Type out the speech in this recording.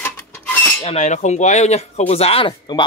Em này nó không có ấy nhá, không có giá này. Thông báo.